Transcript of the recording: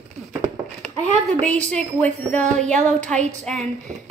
I have the basic with the yellow tights and